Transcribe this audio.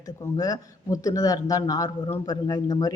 எடுத்துக்கோங்க. முத்துனதாக இருந்தால் நார் வரும். பாருங்கள், இந்த மாதிரி.